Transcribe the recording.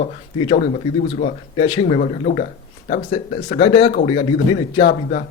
ဒီအကြောင်းတွေ မသိသေးဘူးဆိုတော့ တဲချင်းမယ်ပေါ့ဗျာ လုပ်တာ။ ဒါပေမဲ့ စစ်ကိုင်းတိုင်းက ကောင်တွေက ဒီသတင်းတွေ ကြားပြီးသား။